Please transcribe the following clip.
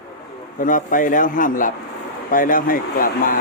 เพิ่นว่าไปแล้วห้ามหลับ ไปแล้วให้กลับมา